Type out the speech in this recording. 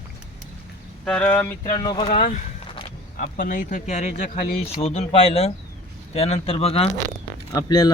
तर मित्रांनो बघा, आपण इथं कॅरेजच्या खाली शोधून पाहिलं. त्यानंतर बघा आपल्याला.